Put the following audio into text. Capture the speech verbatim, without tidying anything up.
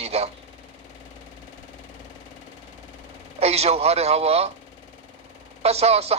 دیدم. ای جوهر هوا، بسا.